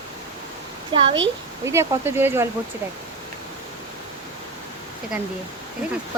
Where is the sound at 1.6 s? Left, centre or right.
Centre.